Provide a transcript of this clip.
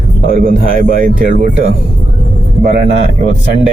ಅವ್ರಿಗೊಂದು hi bye ಅಂತ ಹೇಳ್ಬಿಟ್ಟು ಬರೋಣ. ಇವತ್ತು ಸಂಡೇ.